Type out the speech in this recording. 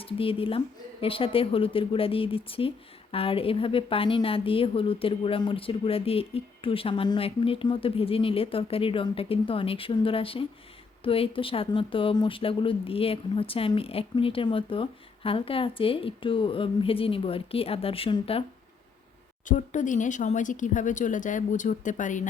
দিয়ে দিলাম। এর সাথে হলুদের গুঁড়া দিয়ে দিচ্ছি। আর এভাবে পানি না দিয়ে হলুদের গুঁড়া, মরিচের গুঁড়া দিয়ে একটু সামান্য 1 মিনিট মতো ভেজে নিলে তরকারির রঙটা কিন্তু অনেক সুন্দর আসে। তো এই তো স্বাদ মতো মশলাগুলো দিয়ে এখন হচ্ছে আমি 1 মিনিটের মতো হালকা আছে একটু ভেজে নিব আর কি আদা রসুনটা। ছোট্ট দিনে সময় যে কীভাবে চলে যায় বুঝে উঠতে পারি না।